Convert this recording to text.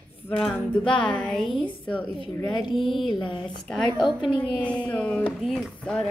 From Dubai. So if you're ready, let's start opening it. So these are